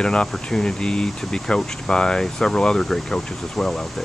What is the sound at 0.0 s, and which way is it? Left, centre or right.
A woman's voice, centre.